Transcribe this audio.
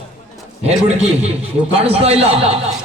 ಹೇರ್ಬುಡ್ಕಿ, ನೀವು ಕಾಣಿಸ್ತಾ ಇಲ್ಲ.